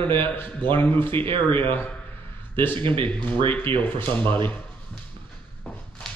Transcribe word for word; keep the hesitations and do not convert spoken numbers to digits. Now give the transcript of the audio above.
Internet, want to move to the area, this is gonna be a great deal for somebody.